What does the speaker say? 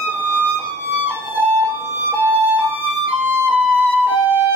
(no speech)